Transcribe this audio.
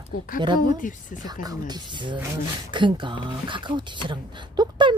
꼭 카카오 여러분, 팁스 색깔이 카카오 팁스. 그러니까 카카오 팁스랑 똑 닮.